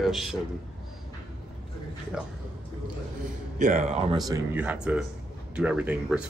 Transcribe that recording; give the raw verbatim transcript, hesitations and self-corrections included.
And yeah. Yeah, arm wrestling, you have to do everything wrist.